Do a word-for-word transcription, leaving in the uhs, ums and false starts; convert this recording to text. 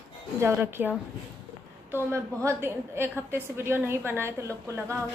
जाओ रखिए। तो मैं बहुत दिन, एक हफ्ते से वीडियो नहीं बनाए तो लोग को लगा।